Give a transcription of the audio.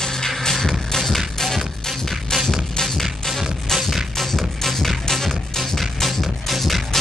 (no speech)